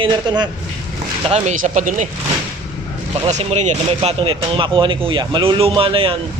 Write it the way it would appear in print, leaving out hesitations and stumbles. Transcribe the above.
Enerton ha. Tsaka may isa pa dun eh. Baklasin mo rin yan na may patong net nang makuha ni Kuya. Maluluma na yan.